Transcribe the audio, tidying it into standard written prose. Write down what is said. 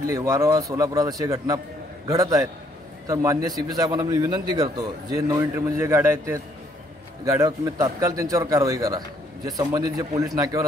वारंवार सोलापुरात अशी घटना घडत आहेत, तर माननीय CP साहेबांना मी विनंती करतो, जे नो एंट्रीमध्ये जे गाड्या आहेत ते गाड्यावर तुम्ही तात्काळ त्यांच्यावर कारवाई करा. जे संबंधित जे पोलीस नाक्यावर.